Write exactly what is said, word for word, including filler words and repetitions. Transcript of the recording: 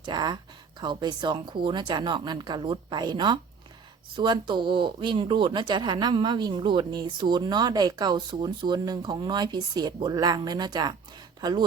จ้ะเข้าไปสองคู่เนาะจ้ะนอกนั้นก็หลุดไปเนาะ ส่วนตัววิ่งรูดเนาะจ้ะถ้านำมาวิ่งรูดนี่ศูนย์เนาะได้เก้าศูนย์ศูนย์หนึ่งของน้อยพิเศษบนล่างเลยเนาะจ้ะถ้ารูด